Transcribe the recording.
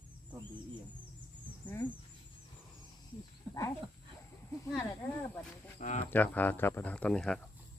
ต้นดีเอียง หืม ไป เมื่อไรเด้อบัดนี้เด้อ จะพากลับนะตอนนี้ฮะ